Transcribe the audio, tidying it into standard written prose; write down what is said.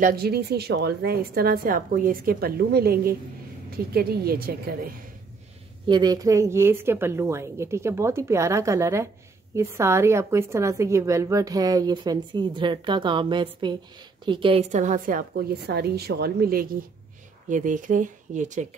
Luxury सी shawls हैं। इस तरह से आपको ये इसके पल्लू मिलेंगे, ठीक है जी। ये चेक करें, ये देख रहे हैं, ये इसके पल्लू आएंगे, ठीक है। बहुत ही प्यारा कलर है। ये सारे आपको इस तरह से, ये वेलवेट है, ये फैंसी थ्रेड का काम है इस पर, ठीक है। इस तरह से आपको ये सारी शॉल मिलेगी। ये देख रहे हैं, ये चेक।